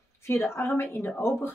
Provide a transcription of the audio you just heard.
Via de armen in de open.